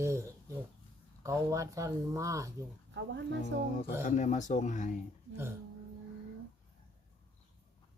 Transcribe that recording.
อยู่เขาวัดท่านมาอยู่ เขาบ้านมาส่ง อ๋อเขาท่านได้มาส่งให้ เออ